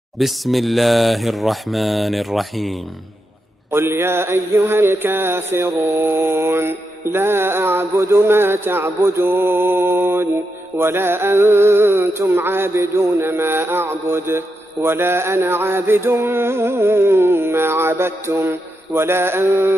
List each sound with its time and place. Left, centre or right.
0.2 s mantra: centre
3.7 s mantra: right